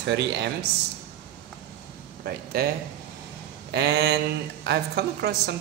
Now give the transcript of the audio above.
30 amps right there. And I've come across some.